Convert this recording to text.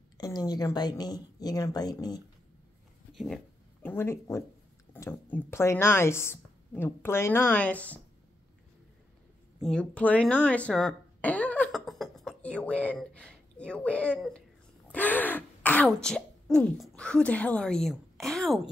And then you're going to bite me. You're going to bite me. You're going to, what, don't you play nice. You play nice. You play nice or ow, you win. You win. Ouch. Ooh, who the hell are you? Ow.